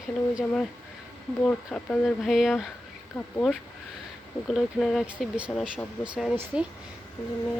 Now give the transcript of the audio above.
এখানে ওই যে আমার বোরখা, আপনাদের ভাইয়া কাপড় ওগুলো এখানে রাখছি, বিছানা সব গুছিয়ে নিছি।